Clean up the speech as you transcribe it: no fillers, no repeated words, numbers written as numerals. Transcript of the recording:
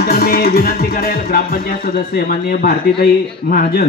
तर मी विनंती करेल ग्रामपंचायत सदस्य माननीय भारतीताई महाजन.